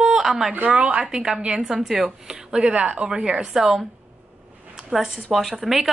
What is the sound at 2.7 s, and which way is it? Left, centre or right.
Speech, right.